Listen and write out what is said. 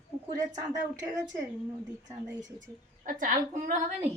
পুকুরের চাঁদা উঠে গেছে, নদীর চাঁদা এসেছে। আর চাল কুমড়ো হবে নাকি?